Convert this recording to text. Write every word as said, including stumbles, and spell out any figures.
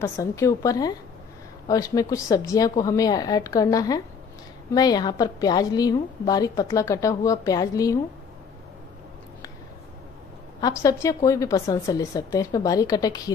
पसंद के ऊपर है। और इसमें कुछ सब्जियां को हमें ऐड करना है। मैं यहाँ पर प्याज ली हूँ, बारीक पतला कटा हुआ प्याज ली हूँ। आप सब्जियाँ कोई भी पसंद से ले सकते हैं। इसमें बारीक कटा खीरा।